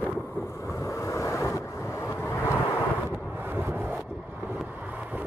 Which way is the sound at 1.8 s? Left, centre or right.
Left.